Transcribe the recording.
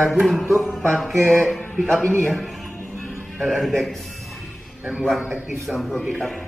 Ragu untuk pakai pickup ini ya, LR Baggs M1 Active Sound Pro Pickup.